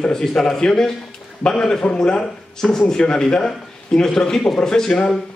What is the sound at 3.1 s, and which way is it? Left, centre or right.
A man's voice, left.